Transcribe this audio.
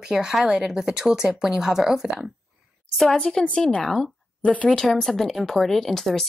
Appear highlighted with a tooltip when you hover over them. So as you can see now, the three terms have been imported into the